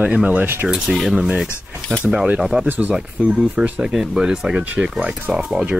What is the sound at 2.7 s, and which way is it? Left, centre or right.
Speech, right.